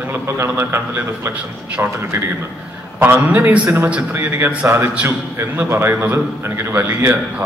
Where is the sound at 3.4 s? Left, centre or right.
Right.